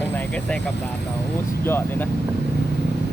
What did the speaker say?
ข้างในก็ใส่กับดานเนาะโอ้สุดยอดเลยนะ.